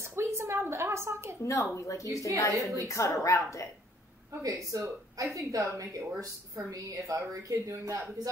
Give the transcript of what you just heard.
Squeeze them out of the eye socket? No, we like used a knife and we cut around it. Okay, so I think that would make it worse for me if I were a kid doing that, because